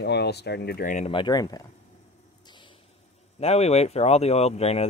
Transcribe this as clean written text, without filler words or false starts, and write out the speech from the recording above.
The oil is starting to drain into my drain pan. Now we wait for all the oil to drain out of